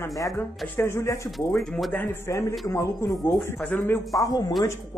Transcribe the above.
Megan. A gente tem a Juliette Bowie, de Modern Family e o Maluco no Golfe, fazendo meio par romântico com